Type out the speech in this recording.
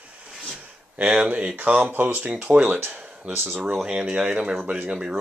And a composting toilet. This is a real handy item. Everybody's going to be real